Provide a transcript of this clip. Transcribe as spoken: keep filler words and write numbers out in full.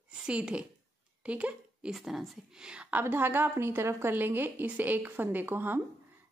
सीधे, ठीक है, इस तरह से। अब धागा अपनी तरफ कर लेंगे, इस एक फंदे को हम।